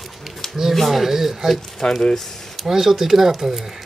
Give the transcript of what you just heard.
2枚。はい。ターンです。ワンショットいけなかったね。